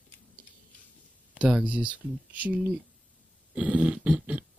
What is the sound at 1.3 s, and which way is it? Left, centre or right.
Speech, right.